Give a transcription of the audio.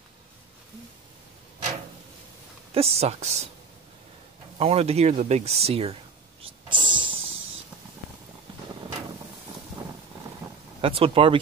This sucks. I wanted to hear the big sear. That's what barbecue.